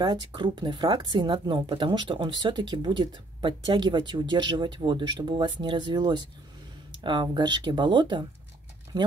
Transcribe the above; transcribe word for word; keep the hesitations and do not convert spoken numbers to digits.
Брать крупной фракции на дно, потому что он все-таки будет подтягивать и удерживать воду, чтобы у вас не развелось в горшке болото.